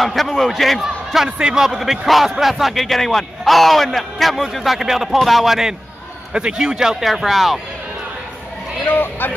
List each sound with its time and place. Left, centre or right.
0.0 s a man's voice: centre
8.8 s speech: left